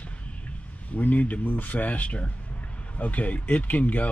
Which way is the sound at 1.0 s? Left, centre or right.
Left.